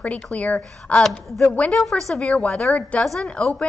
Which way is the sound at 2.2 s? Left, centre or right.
Centre.